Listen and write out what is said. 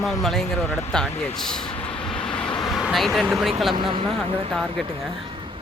மலைங்கிற ஒரு இடத்த தாண்டியாச்சு. நைட் 2 மணிக்கு கிளம்புனோம்னா அங்கே தான் டார்கெட்டுங்க.